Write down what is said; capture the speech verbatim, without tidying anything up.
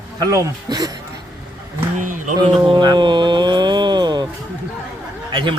พัดลม นี่ลดอุณหภูมิครับ โอ้ item.